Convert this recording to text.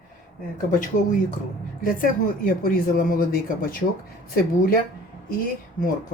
Кабачкову ікру. Для цього я порізала молодий кабачок, цибуля і морква.